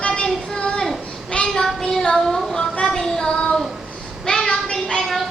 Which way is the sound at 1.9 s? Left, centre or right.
Centre.